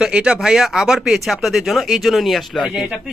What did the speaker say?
তো এটা ভাইয়া আবার পেয়েছে আপনাদের জন্য, এই জন্য নিয়ে আসলো আর কি। এটা।